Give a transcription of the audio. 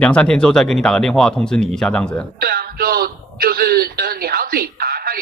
两三天之后再给你打个电话通知你一下这样子。对啊，就是你还要自己查，他。